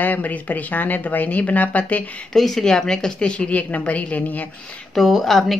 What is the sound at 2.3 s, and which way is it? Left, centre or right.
A woman's voice, centre.